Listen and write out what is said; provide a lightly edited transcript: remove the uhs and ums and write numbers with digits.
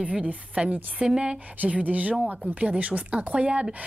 J'ai vu des familles qui s'aimaient, j'ai vu des gens accomplir des choses incroyables.